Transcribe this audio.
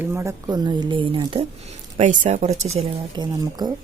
മുടക്കമൊന്നുമില്ല ഇതിനകത്ത്. പൈസ കുറച്ച് ചിലവാക്കിയാൽ നമുക്ക്.